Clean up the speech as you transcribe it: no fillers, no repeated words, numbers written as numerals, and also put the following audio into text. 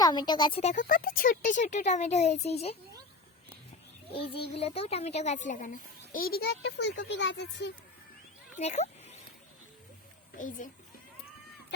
Tomato গাছে দেখো কত ছোট্ট ছোট্ট টমেটো হয়েছে। এই যে এইগুলোতেও টমেটো গাছ লাগানো। এইদিকে একটা ফুলকপি গাছ আছে, দেখো এই যে।